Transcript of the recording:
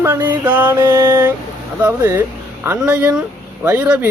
மணிதானே. அதாவது அன்னையின் வைரவி.